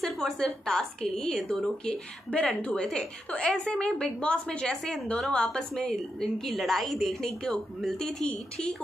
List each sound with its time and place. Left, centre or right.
0.0 s a woman's voice: centre